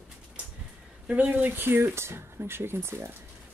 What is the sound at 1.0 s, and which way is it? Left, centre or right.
Speech, right.